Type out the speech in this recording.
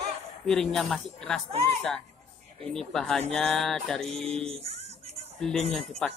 Piringnya masih keras pemirsa. Ini bahannya dari beling yang dipakai.